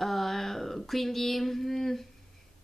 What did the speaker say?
Quindi.